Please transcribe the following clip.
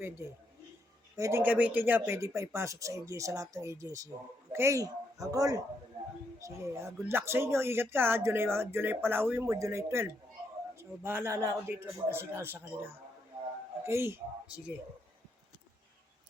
Pwede. Pwedeng gamitin niya, pwede pa ipasok sa agency, sa lahat ng agency. Okay, Uncle? Sige, good luck sa inyo. Ingat ka, ha. July pala uwi mo, July 12. So, bahala na ako dito mag-asikaso sa kanila. Okay? Sige.